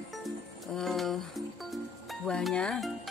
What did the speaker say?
Buahnya.